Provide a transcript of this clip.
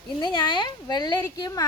ഇന്ന് ഞാൻ വെള്ളരിക്കയും.